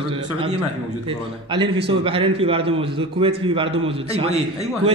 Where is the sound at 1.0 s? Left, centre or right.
Centre.